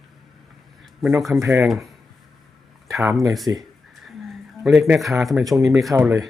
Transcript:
แม่น้องคำแพง ถามหน่อยสิ เลขแม่ค้าทำไมช่วงนี้ไม่เข้าเลย